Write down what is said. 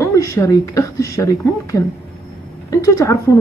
أم الشريك، أخت الشريك، ممكن أنتوا تعرفون.